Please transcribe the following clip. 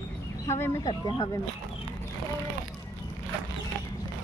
हवे में करते हैं, हवे में।